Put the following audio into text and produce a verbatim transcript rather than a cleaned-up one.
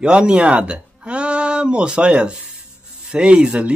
E ó a ninhada. Ah, moço, olha, seis ali.